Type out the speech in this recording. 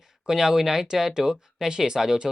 ကွန်ညာကို United တို့နှစ်ရှည်စာချုပ်ချု